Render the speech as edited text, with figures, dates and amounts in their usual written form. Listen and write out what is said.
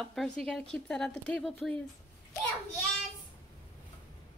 Bruce, you gotta keep that at the table, please. Yes.